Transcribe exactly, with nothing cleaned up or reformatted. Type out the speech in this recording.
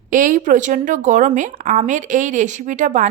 এই প্রচণ্ড গরমে আমের এই রেসিপিটা বানিয়ে।